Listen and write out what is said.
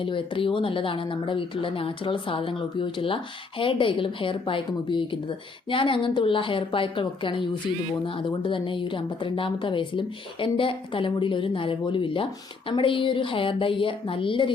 എത്രയോ നല്ലതാണ് നമ്മുടെ വീട്ടിലുള്ള നാച്ചുറൽ സാധനങ്ങൾ ഉപയോഗിച്ചുള്ള ഹെയർ ഡൈകളും ഹെയർ പായ്ക്കും ഉപയോഗിക്കുന്നത്. ഞാൻ അങ്ങനത്തെയുള്ള ഹെയർ പായ്ക്കുകളൊക്കെയാണ് യൂസ് ചെയ്തു പോകുന്നത്. അതുകൊണ്ട് തന്നെ ഈ ഒരു 52-ാമത്തെ വയസ്സിലും എന്റെ തലമുടിയിൽ ഒരു നര പോലും ഇല്ല. നമ്മുടെ ഈ ഒരു ഹെയർ ഡൈ നല്ല